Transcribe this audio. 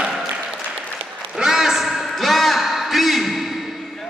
Раз, два, три.